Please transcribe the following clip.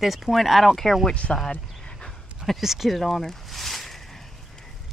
At this point, I don't care which side. I just get it on her.